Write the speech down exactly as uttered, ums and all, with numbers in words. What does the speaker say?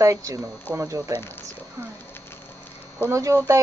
態っていうのがこの状態なんですよ。はい。この状態。